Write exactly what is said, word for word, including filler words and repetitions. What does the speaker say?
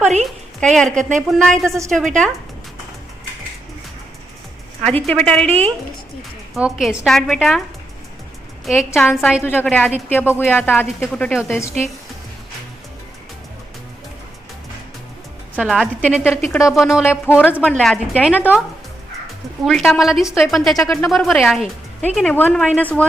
परी, काही हरकत नाही. पुन्हा आहे तसंच ठेव बेटा. आदित्य बेटा, ready? Okay, start बेटा. एक चान्स आहे तुझ्याकडे आदित्य. बघूया आता आदित्य कुठं ठेवतोय स्टिक. चला, आदित्यने तर तिकडं बनवलंय, फोरच बनलाय आदित्य, आहे ना? तो उलटा मला दिसतोय, पण त्याच्याकडनं बरोबर आहे, आहे की नाही? One minus one.